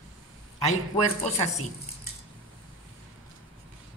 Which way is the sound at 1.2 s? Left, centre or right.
Centre.